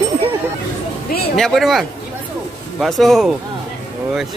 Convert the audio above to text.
Ni apa ni bang? Bakso. Oish.